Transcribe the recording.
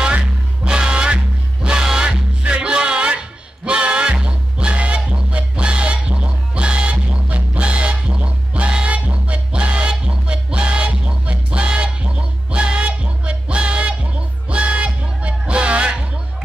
What? Say what? What?